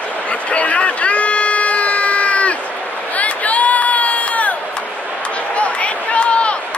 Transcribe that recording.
Let's go Yankees! Angels! Let's go Angels!